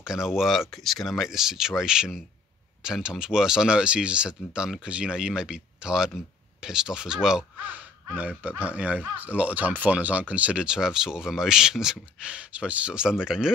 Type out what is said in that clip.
Going to work. It's going to make the situation 10 times worse. I know it's easier said than done because, you know, you may be tired and pissed off as well, you know, but, you know, a lot of the time fonners aren't considered to have sort of emotions. Supposed to sort of stand there going,